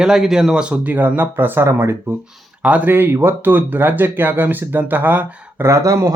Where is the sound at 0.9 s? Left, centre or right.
Right.